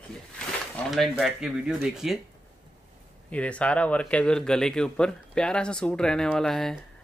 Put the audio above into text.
Online बैठ के video देखिए। ये सारा वर्क है व्यूअर्स गले के ऊपर, प्यारा सा सूट रहने वाला है।